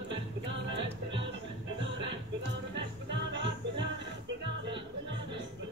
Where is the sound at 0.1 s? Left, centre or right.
Right.